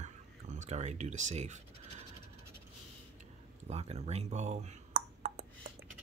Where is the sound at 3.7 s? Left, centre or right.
Right.